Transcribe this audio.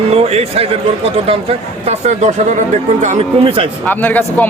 এই সাইজের গরু কত দাম চাই, তার সাথে 10,000 দেখবেন যে আমি কমই চাইছি। আপনার কাছে কম।